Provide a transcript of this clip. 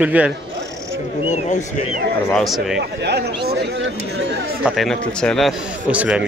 البيع؟ نقولوا 74. 74. قطعنا ب 3700.